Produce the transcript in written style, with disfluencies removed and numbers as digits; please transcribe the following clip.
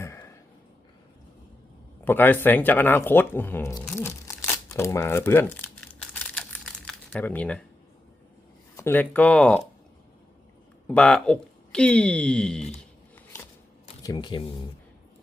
ประกายแสงจากอนาคตอื้อหือ ต้องมาแล้วเพื่อน ให้แบบนี้นะ และก็ บาโอกี้ เค็มๆ